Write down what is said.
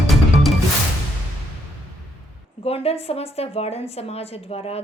ગોંડલ સમસ્ત વાળંદ સમાજ દ્વારા.